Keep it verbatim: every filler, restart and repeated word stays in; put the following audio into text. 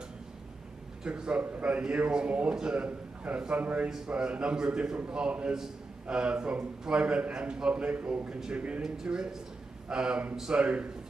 Took about, about a year or more to kind of fundraise for a number of different partners, uh, from private and public, all contributing to it. Um, so.